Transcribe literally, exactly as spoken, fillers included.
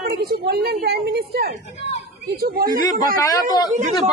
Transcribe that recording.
কিছু বললেন prime minister? কিছু বললেন? দিদি, बकाया तो दीदी।